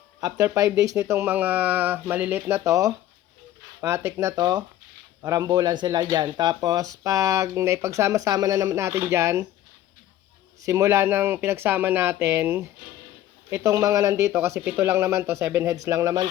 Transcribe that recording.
After 5 days nitong mga maliliit na to, matik na to, rambulan sila dyan. Tapos pag naipagsama-sama na naman natin dyan, simula ng pinagsama natin, itong mga nandito, kasi pito lang naman to, 7 heads lang naman.